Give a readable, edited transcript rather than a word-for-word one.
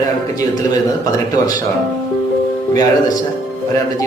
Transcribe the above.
ഒരാൾക്ക് ജീവിതത്തിൽ വരുന്നത് 18 വർഷമാണ്. വ്യാഴദശ ഒരാളുടെ